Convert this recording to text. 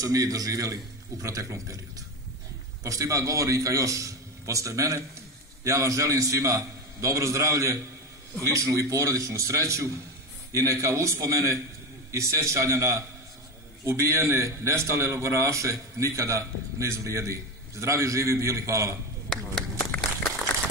Smo mi doživjeli u proteklom periodu. Pošto ima govornika još posle mene, ja vam želim svima dobro zdravlje, ličnu i porodičnu sreću i neka uspomene i sjećanja na ubijene, nestale logoraše nikada ne izblijedi. Zdravi, živi bili, hvala vam.